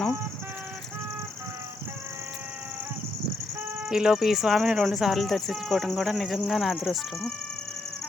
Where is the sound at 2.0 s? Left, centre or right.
Right.